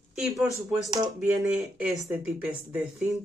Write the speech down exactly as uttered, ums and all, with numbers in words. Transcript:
Y por supuesto viene este tipes de cinta.